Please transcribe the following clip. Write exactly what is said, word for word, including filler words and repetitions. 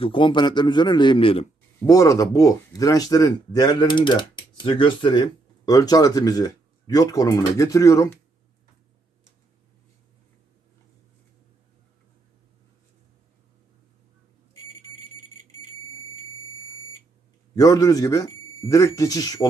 Komponentlerin üzerine lehimleyelim. Bu arada bu dirençlerin değerlerini de size göstereyim. Ölçü aletimizi diyot konumuna getiriyorum. Gördüğünüz gibi direkt geçiş.